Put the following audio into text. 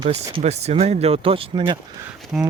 Без ціни для уточнення.